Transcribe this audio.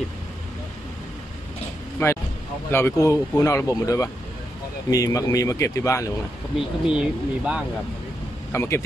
ไม่ เราไปกู้นอกระบบมาด้วยปะ มีมาเก็บที่บ้านหรือว่าไง ก็มีบ้างครับ เขามาเก็บ